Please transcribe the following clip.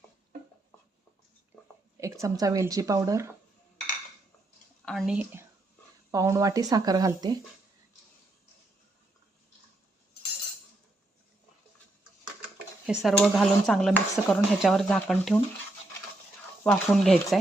1 चमचा वेलची पावडर आणि पाऊण वाटी साखर घालते. हे सर्व घालून चांगलं मिक्स करून ह्याच्यावर झाकण ठेवून वाफवून घ्यायचं आहे.